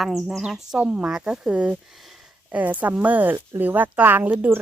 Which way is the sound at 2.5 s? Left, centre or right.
Right.